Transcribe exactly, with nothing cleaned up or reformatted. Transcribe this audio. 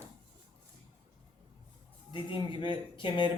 Dediğim gibi kemerimi